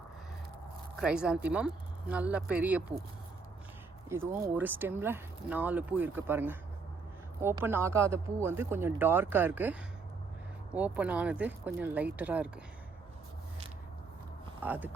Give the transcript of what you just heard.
கிரைசாந்திமம் நல்ல பெரிய பூ. இதுவும் ஒரு ஸ்டெம்மில் 4 பூ இருக்குது பாருங்கள். ஓப்பன் ஆகாத பூ வந்து கொஞ்சம் டார்க்காக இருக்குது, ஓப்பன் ஆனது கொஞ்சம் லைட்டராக இருக்குது. அதுக்கு.